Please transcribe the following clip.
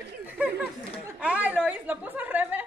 Ay, lo puso al revés.